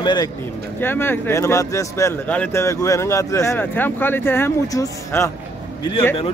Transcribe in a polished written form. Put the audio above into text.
Gemerekliyim ben. Gemerek'ten. Benim adres belli. Kalite ve güvenin adresi. Evet, hem kalite hem ucuz. Ha, biliyorum ben.